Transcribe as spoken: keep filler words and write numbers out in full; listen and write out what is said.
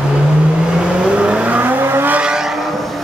(no speech)